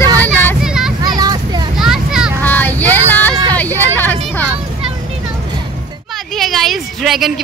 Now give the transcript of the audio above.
हाँ ये लास्ट था, ये लास्ट था। आती है गाइस ड्रैगन की।